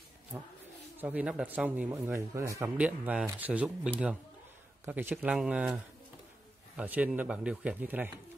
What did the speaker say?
Đó. Sau khi lắp đặt xong thì mọi người có thể cắm điện và sử dụng bình thường các cái chức năng ở trên bảng điều khiển như thế này.